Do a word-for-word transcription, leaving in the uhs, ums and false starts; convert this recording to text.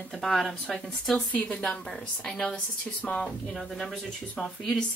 At the bottom so I can still see the numbers. I know this is too small, you know, the numbers are too small for you to see.